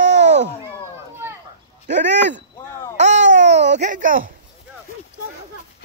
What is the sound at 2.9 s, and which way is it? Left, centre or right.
Babbling, right.